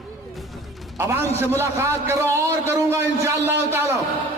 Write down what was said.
अवाम से मुलाकात कर रहा हूं और करूंगा इंशाअल्लाह ताला।